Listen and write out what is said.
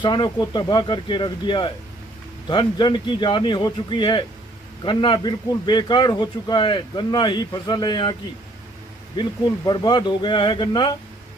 किसानों को तबाह करके रख दिया है। धन जन की जानी हो चुकी है। गन्ना बिल्कुल बेकार हो चुका है। गन्ना ही फसल है यहाँ की, बिल्कुल बर्बाद हो गया है गन्ना।